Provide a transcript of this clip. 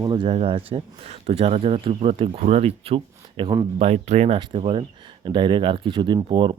ভালো জায়গা আছে। তো যারা যারা ত্রিপুরাতে ঘোরার ইচ্ছুক এখন বাই ট্রেন আসতে পারেন ডাইরেক্ট। আর কিছুদিন পর।